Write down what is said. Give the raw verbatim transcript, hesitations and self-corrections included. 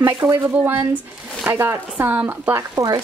Microwavable ones. I got some Black Forest.